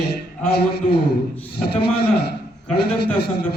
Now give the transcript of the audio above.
ಆ ಒಂದು ಶತಮಾನ ಕಳೆದಂತ ಸಂದರ್ಭ.